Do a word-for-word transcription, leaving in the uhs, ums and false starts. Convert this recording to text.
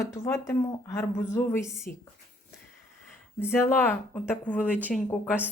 Готуватиму гарбузовий сік. Взяла отаку величеньку каструлю.